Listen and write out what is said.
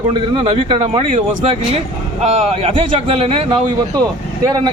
ಗೊಂಡಿದ್ರಿಂದ ನವೀಕರಣ ಮಾಡಿ ಇದು ಹೊಸದಾಗಿ ಇಲ್ಲಿ ಅದೇ ಜಾಗದಲ್ಲೇ ನಾವು ಇವತ್ತು ತೇರನ್ನು.